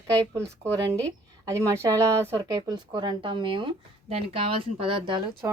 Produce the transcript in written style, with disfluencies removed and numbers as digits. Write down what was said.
సొరకాయ పులుసు కూర అండి. అది మసాలా సొరకాయ పులుసు కూర అంటాం మేము. దానికి కావాల్సిన పదార్థాలు.